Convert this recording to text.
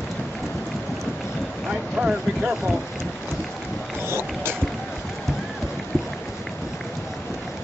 Tight turn, be careful.